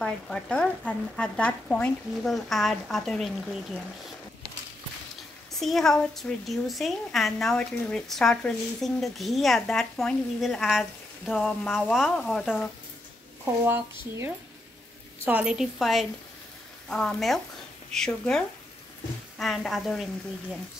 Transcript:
Butter, and at that point we will add other ingredients. See how it's reducing, and now it will start releasing the ghee. At that point we will add the mawa or the khoa kheer, solidified milk, sugar and other ingredients.